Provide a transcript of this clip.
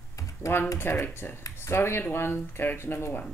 One character. Starting at 1, character number 1.